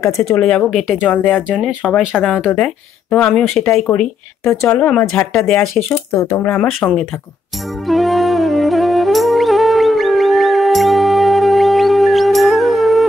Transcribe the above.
কাছে চলে যাব গেটে জল দেওয়ার জন্যে। সবাই সাধারণত দেয়, তো আমিও সেটাই করি। তো চলো আমার ঝাড়টা দেওয়া শেষ হোক, তো তোমরা আমার সঙ্গে থাকো।